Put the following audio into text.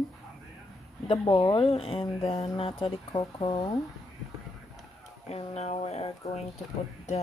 The bowl and the nata de coco. And now we are going to put the